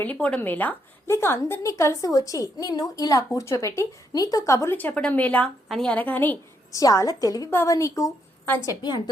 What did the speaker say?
వెళ్ళిపోవడం మేలా, లేక అందరినీ కలిసి వచ్చి నిన్ను ఇలా కూర్చోపెట్టి నీతో కబుర్లు చెప్పడం మేలా అని అనగానే, చాలా తెలివి బావా నీకు అని చెప్పి అంటూ.